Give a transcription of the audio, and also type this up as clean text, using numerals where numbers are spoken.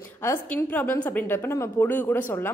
அதாவது skin problems அப்படின்றப்ப நம்ம பொடுகு கூட சொல்லலாம்.